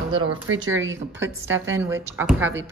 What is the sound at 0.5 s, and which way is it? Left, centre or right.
Speech, right.